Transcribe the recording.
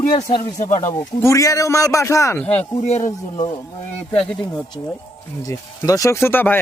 Courier সার্ভিসে পাঠাবো। কুরিয়ারেও মাল পাঠান? হ্যাঁ, কুরিয়ারের জন্য প্যাকেটিং হচ্ছে ভাই। জি দর্শক শ্রোতা ভাই।